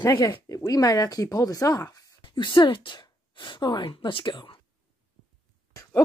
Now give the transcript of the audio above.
Pancake, we might actually pull this off. You said it. Alright, let's go.